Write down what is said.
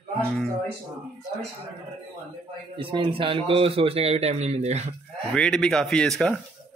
इसमें इंसान को सोचने का भी टाइम नहीं मिलेगा। वेट भी काफ़ी है इसका।